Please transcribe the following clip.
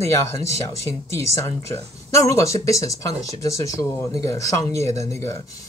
要很小心第三者。那如果是 business partnership，就是说那个商业的那个。